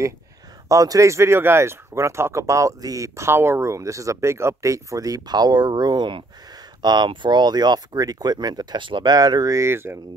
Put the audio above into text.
On today's video, guys, we're going to talk about the PowerRoom. This is a big update for the PowerRoom, for all the off-grid equipment, the Tesla batteries and